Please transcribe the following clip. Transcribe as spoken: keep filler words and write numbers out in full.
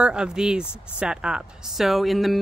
Of these set up. So in the